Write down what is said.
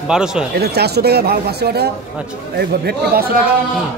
1200। এটা 400 টাকা, 500 টাকা। আচ্ছা। এই ভেটকি 500 টাকা।